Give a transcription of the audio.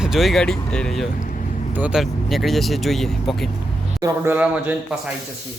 જોઈ ગાડી એ રહી જો. તો અત્યારે નીકળી જશે, જોઈએ પોકીન. તો આપણે ડોલામાં જઈને પાછા આવી જશે.